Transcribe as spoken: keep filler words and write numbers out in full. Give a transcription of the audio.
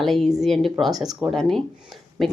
Easy అండి process కూడా. మీకు.